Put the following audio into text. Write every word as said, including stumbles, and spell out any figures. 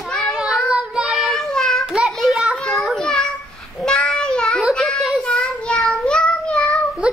Let me out. Look at this. Meow, meow, meow. Look.